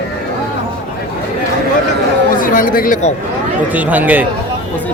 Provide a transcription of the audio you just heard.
25 ভাঙে থাকলে কও। 25 ভাঙ্গে।